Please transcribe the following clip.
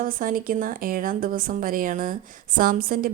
അവസാനിക്കുന്ന 7-ാം ദിവസം വരെയാണ് സാംസന്റെ.